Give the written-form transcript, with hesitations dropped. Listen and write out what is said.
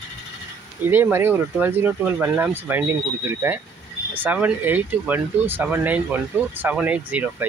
இதே மாதிரி ஒரு 12 0 12 1 amps winding கொடுத்துருக்கேன். 7812 7912 7805.